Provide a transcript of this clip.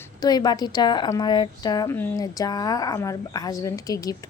তো এই বাটিটা আমার একটা যা আমার হাজব্যান্ডকে গিফট।